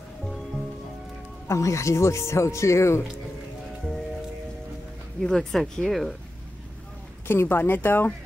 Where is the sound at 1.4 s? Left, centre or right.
Left.